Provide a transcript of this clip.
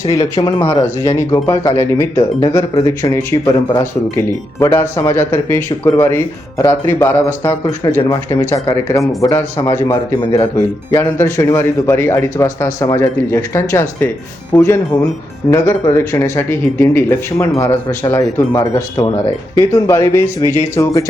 श्री लक्ष्मण महाराज यांनी गोपाळ काल्यानिमित्त नगर प्रदक्षिणेची परंपरा सुरू केली. वडार समाजातर्फे शुक्रवारी रात्री 12 वाजता कृष्ण जन्माष्टमीचा कार्यक्रम वडार समाज मारुती मंदिरात होईल. यानंतर शनिवारी दुपारी 2:30 वाजता समाजातील ज्येष्ठांच्या हस्ते पूजन होऊन नगर प्रदक्षिणेसाठी ही दिंडी लक्ष्मण महाराज प्रशाला येथून मार्गस्थ होणार आहे. येथून बाळीवेस, विजय चौक.